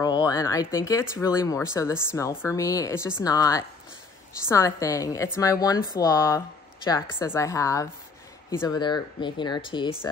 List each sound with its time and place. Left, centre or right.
0.0 s a woman's voice: centre